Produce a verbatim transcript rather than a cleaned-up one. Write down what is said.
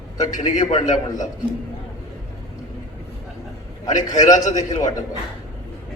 तर ठिणगी पडल्या म्हणला आणि खैराचं देखील वाटप आहे.